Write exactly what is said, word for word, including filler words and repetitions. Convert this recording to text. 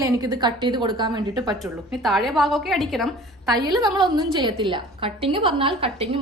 എനിക്കിത് കട്ട് ചെയ്ത് കൊടുക്കാൻ വേണ്ടിയിട്ട് പറ്റുള്ളൂ. ഇനി താഴെ ഭാഗമൊക്കെ അടിക്കണം. തയ്യൽ നമ്മളൊന്നും ചെയ്യത്തില്ല. കട്ടിങ് പറഞ്ഞാൽ കട്ടിങ്.